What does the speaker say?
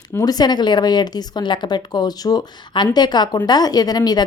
ముడిశనగలు 27 తీసుకొని లెక్క పెట్టుకోవచ్చు. అంతేకాకుండా ఏదైనా మీ దగ్గర.